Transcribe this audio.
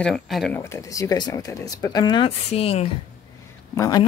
I don't know what that is. You guys know what that is. But I'm not seeing, well, I'm